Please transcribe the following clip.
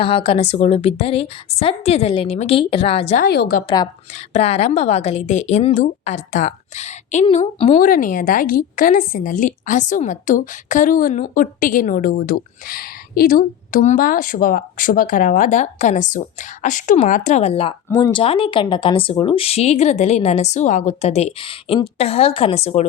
ಕನಸುಗಳು ಬಿದ್ದರೆ ಸದ್ಯದಲ್ಲೇ ನಿಮಗೆ ರಾಜಯೋಗ ಪ್ರಾರಂಭವಾಗಲಿದೆ ಎಂದು ಅರ್ಥ. ಇನ್ನು ಮೂರನೆಯದಾಗಿ, ಕನಸಿನಲ್ಲಿ ಹಸು ಮತ್ತು ಕರುವನ್ನು ಒಟ್ಟಿಗೆ ನೋಡುವುದು. ಇದು ತುಂಬ ಶುಭಕರವಾದ ಕನಸು. ಅಷ್ಟು ಮಾತ್ರವಲ್ಲ, ಮುಂಜಾನೆ ಕಂಡ ಕನಸುಗಳು ಶೀಘ್ರದಲ್ಲೇ ನನಸು ಆಗುತ್ತದೆ. ಇಂತಹ ಕನಸುಗಳು.